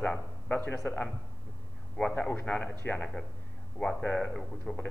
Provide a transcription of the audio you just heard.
با بچینە سەر ئەم، واتە ئەو ژنانە چیان نەکرد، واتە وەکو چۆن بڵێ.